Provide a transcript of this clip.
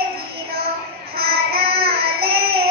জিনো হারালে।